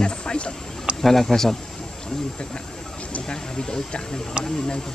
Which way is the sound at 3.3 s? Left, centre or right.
Centre.